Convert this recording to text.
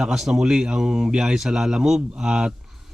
Lakas na muli ang biyahe sa Lalamove at